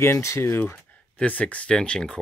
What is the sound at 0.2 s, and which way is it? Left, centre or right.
Speech, left.